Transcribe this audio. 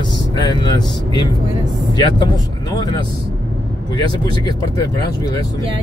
Ya estamos, ¿no? Pues ya se puede decir que es parte de Brownsville esto. Ya.